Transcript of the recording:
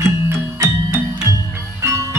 (no speech)